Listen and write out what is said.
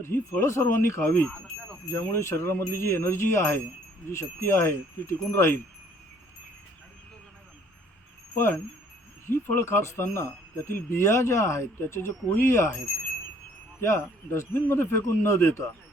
ही फळं सर्वांनी खावीत, ज्यामुळे शरीरामधली जी एनर्जी आहे, जी शक्ती आहे, ती टिकून राहील. पण ही फळं खात असताना त्यातील बिया ज्या आहेत, त्याचे जे कोळी आहेत, त्या डस्टबिनमध्ये फेकून न देता.